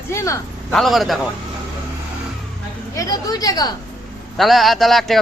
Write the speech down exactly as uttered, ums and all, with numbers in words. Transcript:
জি না। ভালো করে দেখো। এটা দুই টাকা। তাহলে তাহলে এক টাকা।